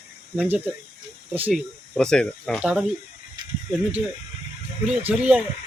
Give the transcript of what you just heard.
നെഞ്ചത്ത് പ്രസ് ചെയ്തു. പ്രസ് ചെയ്ത് തടവി. എന്നിട്ട് ഒരു ചെറിയ